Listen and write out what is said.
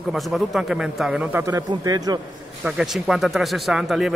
Ma soprattutto anche mentale, non tanto nel punteggio, perché 53-60 lì è